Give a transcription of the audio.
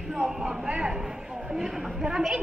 No, vabbè. Oh, ma veramente?